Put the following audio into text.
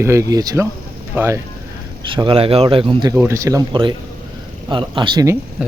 হয়ে গিয়েছিল। প্রায় সকাল 11টায় ঘুম থেকে উঠেছিলাম, পরে আর আসিনি।